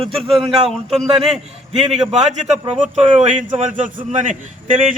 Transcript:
ఉధృతంగా ఉంటుందని, దీనికి బాధ్యత ప్రభుత్వమే వహించవలసి వస్తుందని.